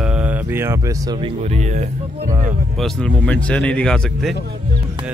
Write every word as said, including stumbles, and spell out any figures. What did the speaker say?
अभी यहाँ पे सर्विंग हो रही है, थोड़ा पर्सनल मोमेंट्स है, नहीं दिखा सकते।